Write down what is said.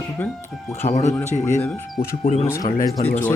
খাবার হচ্ছে এর প্রচুর পরিমাণে সানলাইট ভালোবাসে।